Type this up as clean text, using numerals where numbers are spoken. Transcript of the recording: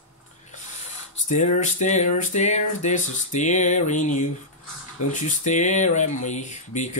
Stare, stare, stare, there's a stare in you. Don't you stare at me, because.